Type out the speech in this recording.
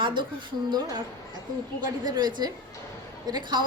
স্বাদও খুব সুন্দর আর এত উপকারিতা রয়েছে, এটা খাওয়া।